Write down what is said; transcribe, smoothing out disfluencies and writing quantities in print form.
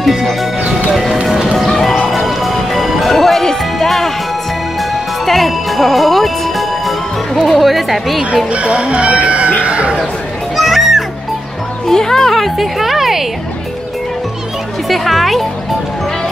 What is that? Is that a goat? Oh, that's a big baby goat. Yeah, say hi. You say hi?